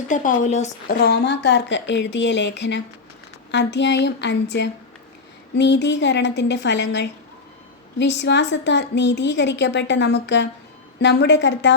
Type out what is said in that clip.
വിശുദ്ധ പൗലോസ് റോമാക്കാർക്ക് എഴുതിയ ലേഖനം, അധ്യായം 5. നീതീകരണത്തിന്റെ ഫലങ്ങൾ. വിശ്വാസത്താൽ നീതീകരിക്കപ്പെട്ട നമുക്ക് നമ്മുടെ കർത്താവ്.